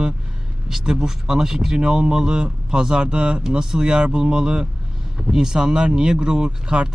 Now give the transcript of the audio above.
İşte bu ana fikri ne olmalı, pazarda nasıl yer bulmalı, insanlar niye Grover Cart